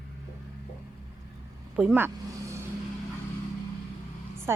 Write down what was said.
ปุ๋ยหมัก